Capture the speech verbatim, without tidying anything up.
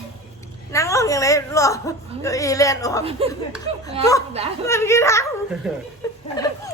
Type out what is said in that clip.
นั่งลงอย่างไรหรอเก้าอี้เลียนออก มันคือทาง